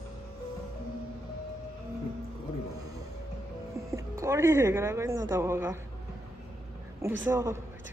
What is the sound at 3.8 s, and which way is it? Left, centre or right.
Speech, centre.